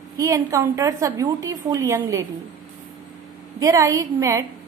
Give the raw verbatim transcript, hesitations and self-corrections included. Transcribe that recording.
He encounters a beautiful young lady. Their eyes met.